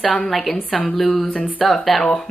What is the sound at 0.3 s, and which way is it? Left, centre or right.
A woman's voice, centre.